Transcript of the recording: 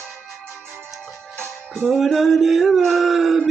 Could I never